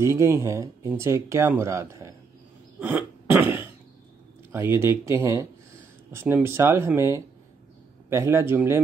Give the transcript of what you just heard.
दी गई हैं, इनसे क्या मुराद है। आइए देखते हैं। उसने मिसाल हमें पहला जुमले।